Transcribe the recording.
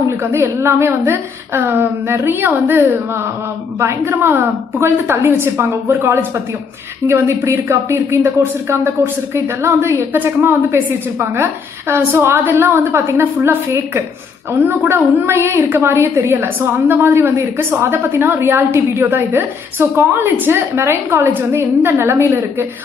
உங்களுக்கு வந்து எல்லாமே வந்து நிறைய வந்து பயங்கரமா புகழ்ந்து தள்ளி வச்சிருப்பாங்க ஒவ்வொரு காலேஜ் பத்தியும். இங்க வந்து இப்படி இருக்கு, அப்படி இருக்கு, இந்த கோர்ஸ் இருக்கு, அந்த கோர்ஸ் இருக்கு, இதெல்லாம் வந்து எக்கச்சக்கமா வந்து பேசி வச்சிருப்பாங்க. ஸோ அதெல்லாம் வந்து பாத்தீங்கன்னா ஃபுல்லா ஃபேக்கு, ஒன்னும் கூட உண்மையே இருக்க மாதிரியே தெரியல. ஸோ அந்த மாதிரி வந்து இருக்கு. ஸோ அதை பத்தினா ரியாலிட்டி வீடியோ தான் இது. So college, marine college வந்து எந்த நிலைமையில இருக்கு,